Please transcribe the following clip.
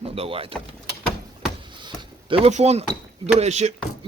Ну, давайте. Телефон, до речі,